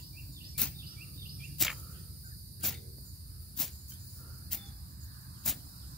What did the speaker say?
(no speech)